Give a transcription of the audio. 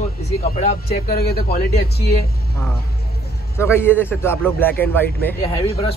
इसके कपड़ा आप चेक करोगे तो क्वालिटी अच्छी है। हाँ तो भाई ये देख सकते हो आप लोग black and white में। ये हैवी ब्रश।